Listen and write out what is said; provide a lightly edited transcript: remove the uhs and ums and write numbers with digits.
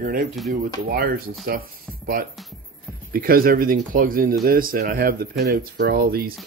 Out to do with the wires and stuff, but because everything plugs into this and I have the pinouts for all these